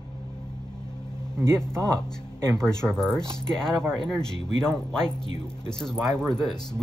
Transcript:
Get fucked, Empress Reverse. Get out of our energy. We don't like you. This is why we're this.